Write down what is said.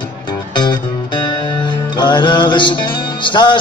Bright are the stars.